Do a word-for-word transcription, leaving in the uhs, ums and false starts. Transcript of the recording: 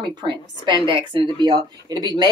Print spandex, and it'll be all, it'll be made.